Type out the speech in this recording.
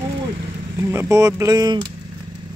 My boy Blue.